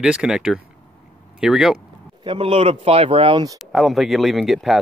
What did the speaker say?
Disconnector. Here we go. I'm gonna load up 5 rounds. I don't think it'll even get past